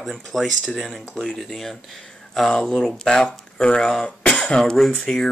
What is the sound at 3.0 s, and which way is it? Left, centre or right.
Speech, centre.